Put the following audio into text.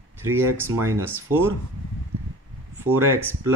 3x minus 4, 4x.